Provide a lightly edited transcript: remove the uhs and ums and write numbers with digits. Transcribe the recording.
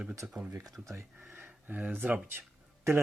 Żeby cokolwiek tutaj zrobić. Tyle.